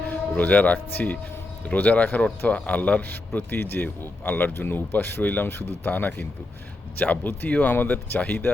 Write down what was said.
রোজা রাখছি, রোজা রাখার অর্থ আল্লাহর প্রতি যে আল্লাহর জন্য উপাস রইলাম শুধু তা না, কিন্তু যাবতীয় আমাদের চাহিদা।